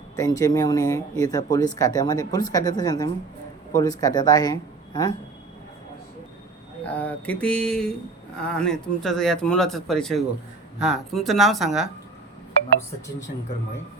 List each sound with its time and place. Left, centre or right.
0.2 s speech: centre
6.8 s speech: centre